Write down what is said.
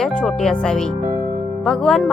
छोटे असावे. भगवान.